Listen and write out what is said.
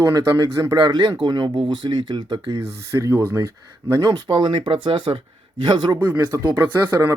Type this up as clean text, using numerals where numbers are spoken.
Там екземпляр Ленко, у нього був усилитель такий серйозний. На ньому спалений процесор. Я зробив вместо того процесора на